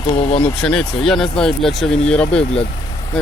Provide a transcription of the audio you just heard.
Вовану пшеницю. Я не знаю, блядь, що він її робив, блядь.